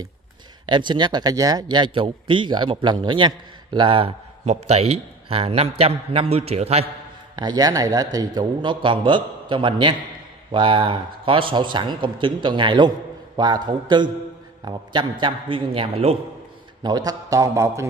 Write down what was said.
Em xin nhắc là cái giá gia chủ ký gửi một lần nữa nha, là 1 tỷ 550 triệu thôi. Giá này là thì chủ nó còn bớt cho mình nha, và có sổ sẵn công chứng cho ngài luôn, và thổ cư là 100% nguyên căn nhà mình luôn, nội thất toàn bộ căn.